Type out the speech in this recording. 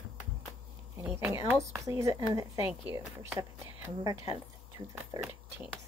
Anything else, please and thank you for September 10th to the 13th.